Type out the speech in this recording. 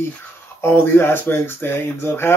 All these aspects that ends up happening.